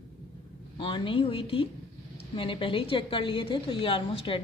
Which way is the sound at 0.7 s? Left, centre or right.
Left.